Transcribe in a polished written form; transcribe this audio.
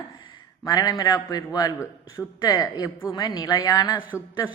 மரணமிரா பெருவாழ்வு, சுத்த எப்பவுமே நிலையான சுத்த.